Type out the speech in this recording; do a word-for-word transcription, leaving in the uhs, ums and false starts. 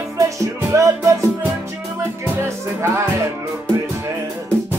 Flesh and blood, but spiritual wickedness in high and low places.